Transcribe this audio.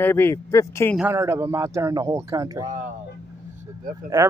Maybe 1,500 of them out there in the whole country. Wow. So definitely.